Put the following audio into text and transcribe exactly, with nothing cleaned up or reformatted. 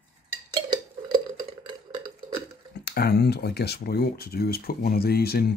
And I guess what I ought to do is put one of these in.